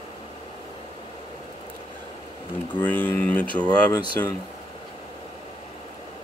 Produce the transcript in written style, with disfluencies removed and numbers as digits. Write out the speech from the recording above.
Green Mitchell Robinson.